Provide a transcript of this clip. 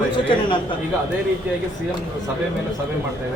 ಈಗ ಅದೇ ರೀತಿಯಾಗಿ ಸಿಎಂ ಸಭೆ ಮೇಲೆ ಸಭೆ ಮಾಡ್ತಾ ಇದ್ದಾರೆ.